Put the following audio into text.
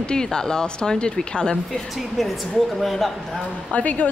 Do that last time, did we, Callum? 15 minutes of walking around up and down. I think it was